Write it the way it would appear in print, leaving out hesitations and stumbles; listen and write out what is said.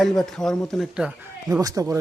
ডাল ভাত খাওয়ার মতন একটা ব্যবস্থা করা।